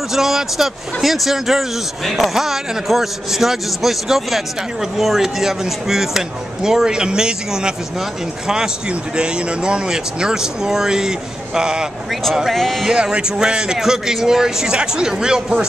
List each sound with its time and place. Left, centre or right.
0.1 s speech: centre
12.1 s speech: centre
12.8 s speech: centre